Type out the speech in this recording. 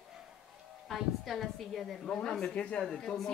Ahí está la silla de ruedas. No, una emergencia de todos modos.